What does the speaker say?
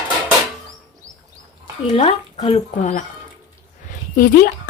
ఇలా కలుపుకోవాలి. ఇది.